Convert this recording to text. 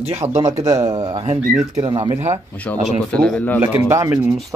دي حضانة كده hand made كده أنا عاملها عشان ما شاء الله لا قوة الا بالله. الفروخ، لكن بعمل.